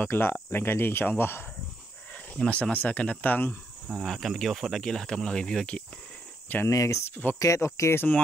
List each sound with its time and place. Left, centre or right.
0.0 s speech: left
2.3 s speech: centre
4.0 s speech: centre
4.8 s speech: centre
6.7 s speech: left